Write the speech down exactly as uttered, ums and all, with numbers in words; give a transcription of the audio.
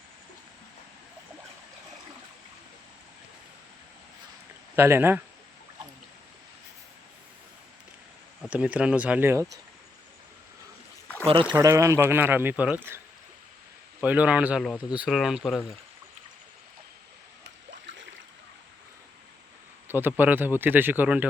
झाले ना आता मित्रांनो, झाले आहेत. परत थोड्या वेळानं बघणार आम्ही परत. पहिलो राऊंड झालो, आता दुसरं राऊंड परत आहे. तो आता परत होती तशी करून ठेव.